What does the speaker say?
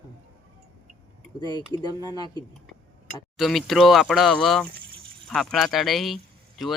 તો એકદમ ના નાખી દે. તો મિત્રો, આપણે હવે ફાફડા તળે. જુઓ.